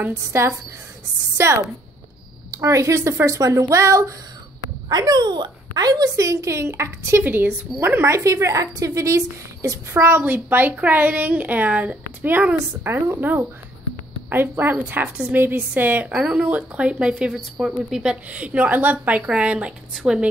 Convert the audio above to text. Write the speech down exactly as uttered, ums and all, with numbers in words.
Stuff. So, all right, here's the first one. Well, I know I was thinking activities. One of my favorite activities is probably bike riding, and to be honest, I don't know. I, I would have to maybe say, I don't know what quite my favorite sport would be, but, you know, I love bike riding, like swimming.